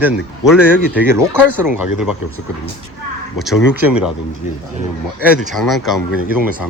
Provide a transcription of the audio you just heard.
이런 느낌. 원래 여기 되게 로컬스러운 가게들밖에 없었거든요. 뭐 정육점이라든지 아니면 뭐 애들 장난감 그냥 이 동네 사는.